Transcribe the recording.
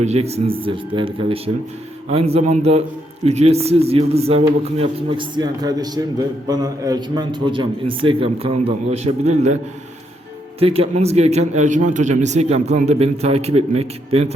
Göreceksinizdir değerli kardeşlerim. Aynı zamanda ücretsiz yıldızlama bakımı yaptırmak isteyen kardeşlerim de bana Ercüment Hocam Instagram kanalından ulaşabilirler. Tek yapmanız gereken Ercüment Hocam Instagram kanalında beni takip etmek, beni